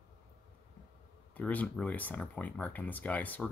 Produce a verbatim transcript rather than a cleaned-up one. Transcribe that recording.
There isn't really a center point marked on this guy, so we're